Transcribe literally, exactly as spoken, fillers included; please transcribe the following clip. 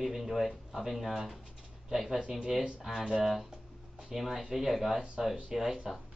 You've enjoyed. I've been uh, Jake thirteen Pierce, and uh, see you in my next video, guys. So see you later.